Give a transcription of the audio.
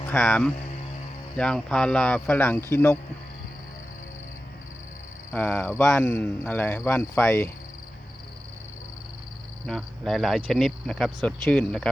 ขาม ยางพาราฝรั่งขี้นก ว่านอะไรว่านไฟ นะหลายๆชนิดนะครับ สดชื่นนะครับ